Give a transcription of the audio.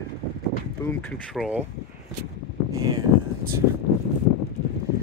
Boom control, and